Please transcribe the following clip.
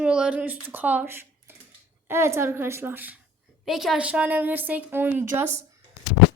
Şuraların üstü kar. Evet arkadaşlar. Belki aşağı inebilirsek oynayacağız.